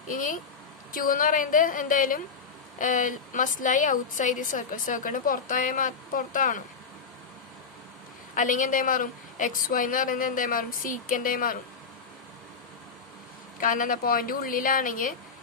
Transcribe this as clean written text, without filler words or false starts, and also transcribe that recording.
ഇനി ക്യൂ എന്ന് പറയുന്നത് എന്തായാലും must lie outside the circle, സർക്കിളിന് പുറത്താവണം. അല്ലെങ്കിൽ എന്തായി മാറും? എക്സ് വൈ എന്ന് പറയുന്നത് എന്തായി മാറും? സീക്കന്റായി മാറും. കാരണം എന്താ, പോയിന്റ് ഉള്ളിലാണെങ്കിൽ.